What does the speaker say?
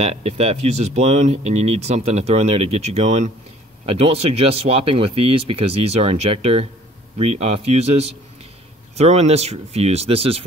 If that fuse is blown and you need something to throw in there to get you going, I don't suggest swapping with these because these are injector fuses. Throw in this fuse. This is